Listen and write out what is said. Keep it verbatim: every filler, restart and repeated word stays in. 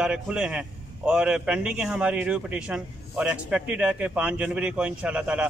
खुले हैं और पेंडिंग है हमारी रिव्यू पिटीशन और एक्सपेक्टेड है कि पाँच जनवरी को इंशाअल्लाह ताला।